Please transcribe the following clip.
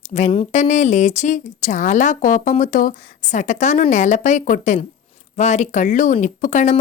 వెంటనే లేచి చాలా కోపముతో సటకాను నేలపై కొట్టెను. వారి కళ్ళు నిప్పు.